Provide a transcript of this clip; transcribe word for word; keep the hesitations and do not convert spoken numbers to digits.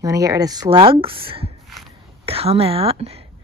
You wanna get rid of slugs? Come out.